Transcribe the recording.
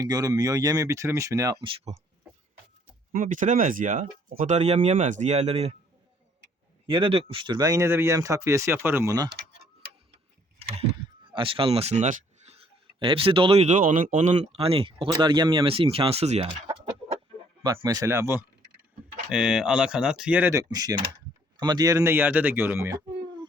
Görünmüyor. Yemi bitirmiş mi? Ne yapmış bu? Ama bitiremez ya. O kadar yem yemez. Diğerleri yere dökmüştür. Ben yine de bir yem takviyesi yaparım buna. Aç kalmasınlar. Hepsi doluydu. Onun hani o kadar yem yemesi imkansız yani. Bak mesela bu alakanat yere dökmüş yemi. Ama diğerinde yerde de görünmüyor.